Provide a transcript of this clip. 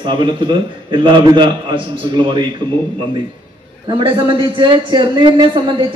സ്ഥാപനത്തിന് എല്ലാവിധ ആശംസകളും അറിയിക്കുന്നു. നന്ദി. നമ്മുടെ സംബന്ധിച്ച്, ചെറുന്നിയൂരിനെ സംബന്ധിച്ച്.